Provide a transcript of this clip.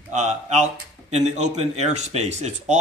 out in the open airspace. It's